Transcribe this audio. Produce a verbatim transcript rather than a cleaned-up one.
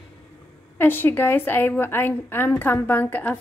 እሺ guys, I'm come back.